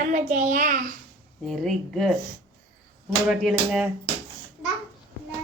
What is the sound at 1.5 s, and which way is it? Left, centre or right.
Speech, centre.